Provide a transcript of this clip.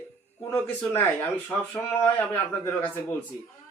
কোনো কিছু নাই। আমি সব সময় আমি আপনাদের কাছে বলছি।